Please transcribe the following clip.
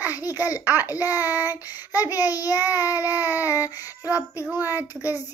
كالأعلام. فبأي آلاء ربكما تكذبان؟